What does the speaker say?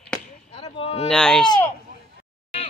Nice.